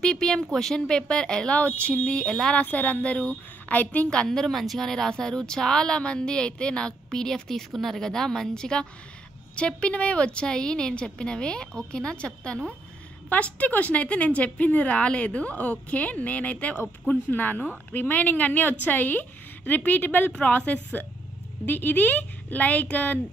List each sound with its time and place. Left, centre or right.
0.0 s speech: centre
1.5 s a woman's voice: left
2.5 s a woman's voice: left
4.3 s a woman's voice: centre
13.3 s a woman's voice: left